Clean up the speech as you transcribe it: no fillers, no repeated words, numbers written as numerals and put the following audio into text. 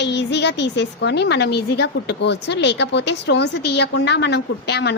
ఈజీగా తీసేసుకొని మనం ఈజీగా కుట్టుకోవచ్చు. లేకపోతే స్టోన్స్ తీయకుండా మనం కుట్టామనుకో.